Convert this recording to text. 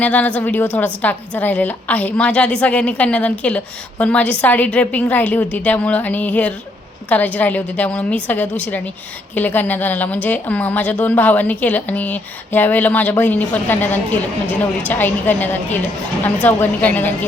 कन्यादानाचा video थोडासा टाकायचा राहिलेला आहे. माझ्या आधी सगळ्यांनी कन्यादान केलं, पण माझी साडी ड्रेपिंग राहिली होती त्यामुळं आणि हेअर करायची राहिली होती, त्यामुळं मी सगळ्यात उशिराने केले कन्यादानाला. म्हणजे माझ्या दोन भावांनी केलं आणि यावेळेला माझ्या बहिणीने पण कन्यादान केलं, म्हणजे नवरीच्या आईने कन्यादान केलं. आम्ही चौघांनी कन्यादान केलं.